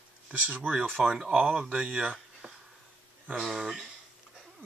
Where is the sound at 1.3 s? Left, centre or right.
Right.